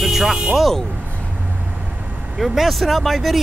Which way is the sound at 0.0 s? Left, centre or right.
Centre.